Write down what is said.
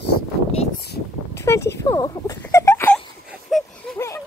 It's 24.